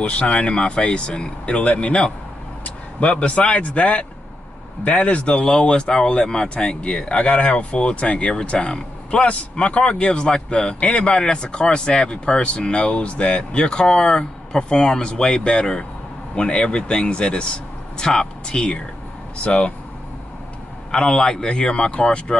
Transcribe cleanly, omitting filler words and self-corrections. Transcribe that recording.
Will shine in my face and it'll let me know. But besides that, that is the lowest I will let my tank get. I gotta have a full tank every time. Plus, my car gives like the, anybody that's a car savvy person knows that your car performs way better when everything's at its top tier. So I don't like to hear my car struggle.